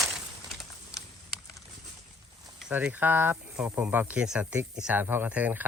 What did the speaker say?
สวัสดีครับ พบกับผมบ่าวเคนสาวติ๊กอีสานพ่อกระเทินคร